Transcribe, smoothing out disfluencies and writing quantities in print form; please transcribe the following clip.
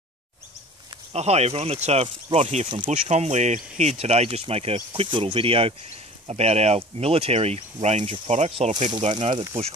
Oh, hi everyone, it's Rod here from Bushcomm. We're here today just to make a quick little video about our military range of products. A lot of people don't know that